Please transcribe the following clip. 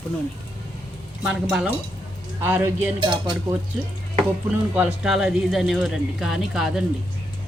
నూనె మనకు బలం, ఆరోగ్యాన్ని కాపాడుకోవచ్చు. పప్పు నూనె కొలెస్ట్రాల్ అది ఇది అనేవారండి, కానీ కాదండి.